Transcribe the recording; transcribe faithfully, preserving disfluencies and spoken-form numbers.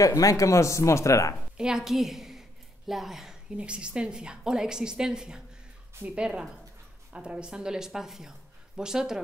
Men que mos mostrarà. He aquí la inexistencia o la existencia. Mi perra atravesando el espacio. Vosotros.